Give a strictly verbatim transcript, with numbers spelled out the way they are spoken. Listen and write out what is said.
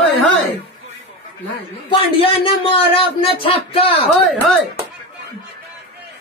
हाय। पांड्या ने मारा अपना छक्का। हाय हाय।